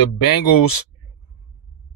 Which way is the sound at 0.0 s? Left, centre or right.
Left.